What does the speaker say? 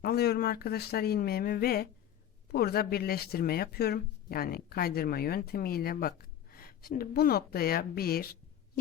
Alıyorum arkadaşlar ilmeğimi ve burada birleştirme yapıyorum. Yani kaydırma yöntemiyle bakın. Şimdi bu noktaya 1.